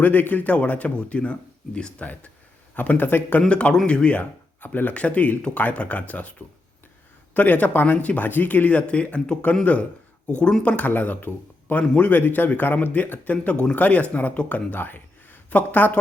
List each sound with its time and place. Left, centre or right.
0.0 s speech: left
3.5 s speech: centre
7.3 s speech: left